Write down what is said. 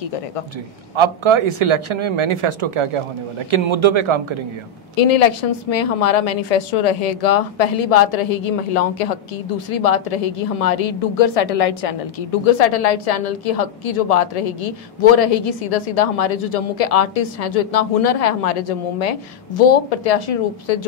करेगा। जी, आपका इस इलेक्शन में मैनिफेस्टो क्या क्या होने वाला है, किन मुद्दों पे काम करेंगे आप? इन इलेक्शंस में हमारा मैनिफेस्टो रहेगा, पहली बात रहेगी महिलाओं के हक की, दूसरी बात रहेगी हमारी डुग्गर सैटेलाइट चैनल की। डुग्गर सैटेलाइट चैनल की हक की जो बात रहेगी वो रहेगी सीधा सीधा हमारे जो जम्मू के आर्टिस्ट हैं, जो इतना हुनर है हमारे जम्मू में, वो प्रत्याशी रूप से।